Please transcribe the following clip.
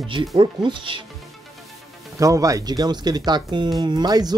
De Orcust. Então vai, digamos que ele tá com mais ou